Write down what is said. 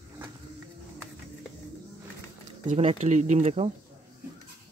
যেখানে একটা ডিম দেখাও।